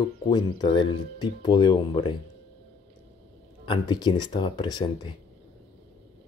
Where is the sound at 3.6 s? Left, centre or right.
Centre.